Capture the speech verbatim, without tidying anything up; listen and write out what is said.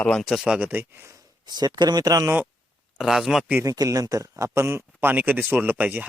सर्वांचं स्वागत आहे. शेतकरी मित्रांनो, राजमा पेरणी केल्यानंतर आपण पाणी कधी सोडलं पाहिजे?